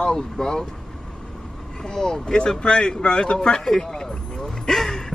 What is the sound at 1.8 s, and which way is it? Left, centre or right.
Speech, centre.